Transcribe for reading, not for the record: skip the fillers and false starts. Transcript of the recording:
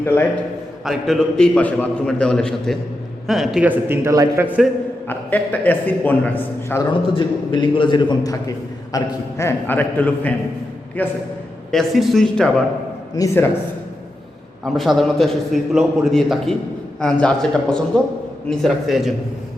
Light, আরেকটা হলো এই পাশে বাথরুমের দেওয়ালের সাথে। হ্যাঁ ঠিক আছে, তিনটা লাইট রাখছে আর একটা এসি পয়েন্ট রাখছে, সাধারণত যে বিল্ডিংগুলো যেরকম থাকে আর কি। হ্যাঁ, আর একটা হলো ফ্যান, ঠিক আছে। এসির সুইচটা আবার নিচে রাখছে। আমরা সাধারণত এসির সুইচগুলো উপরে দিয়ে থাকি, যার যেটা পছন্দ নিচে রাখছে এই জন্য।